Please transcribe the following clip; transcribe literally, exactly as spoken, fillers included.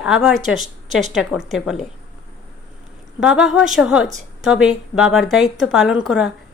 আবার চেষ্টা করতে বলে। বাবা হওয়া সহজ, তবে বাবার দায়িত্ব পালন করা।